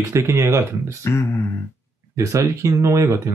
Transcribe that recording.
的に描いてるんです。で、最近の映画っていう